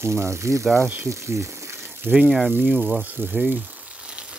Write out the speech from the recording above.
Na vida, ache que venha a mim o vosso reino.